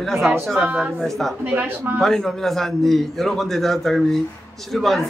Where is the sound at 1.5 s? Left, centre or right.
Right.